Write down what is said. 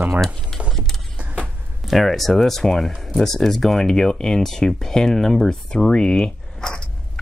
Somewhere. All right, so this one, this is going to go into pin number 3.